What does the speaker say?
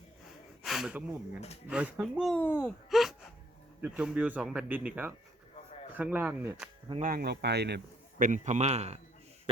ทำไมต้องมูบอย่างนั้นดอยช้างมูบ จุดชมวิวสองแผ่นดินอีกแล้ว ข้างล่างเนี่ย ข้างล่างเราไปเนี่ย เป็นพม่า